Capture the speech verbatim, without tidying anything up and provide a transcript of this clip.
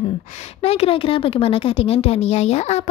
Nah, kira-kira bagaimanakah dengan Dania ya? Apa